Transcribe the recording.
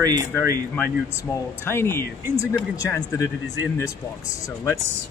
Very, very minute, small, tiny, insignificant chance that it is in this box. So let's